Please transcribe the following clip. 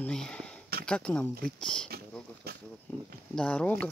Как нам быть? Дорога в поселок. Дорога.